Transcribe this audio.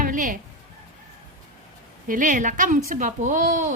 Ve le. Heˍ le, laꞈ k'aˉ mvuh tsuhˇ baˬ poˬ.